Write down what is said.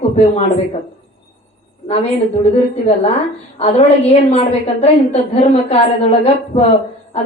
ಉಪಯೋಗ ಮಾಡ್ಬೇಕಂತ. ನಾವೇನು ದುಡಿದಿರ್ತೀವಲ್ಲ, ಅದ್ರೊಳಗೆ ಏನ್ ಮಾಡ್ಬೇಕಂದ್ರೆ ಇಂಥ ಧರ್ಮ ಕಾರ್ಯದೊಳಗ.